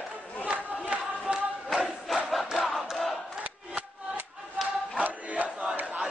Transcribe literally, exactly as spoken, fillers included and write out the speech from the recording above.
حرية صارت.